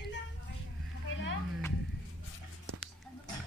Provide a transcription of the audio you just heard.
Okay lang?